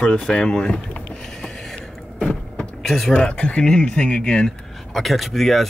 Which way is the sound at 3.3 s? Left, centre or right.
Left.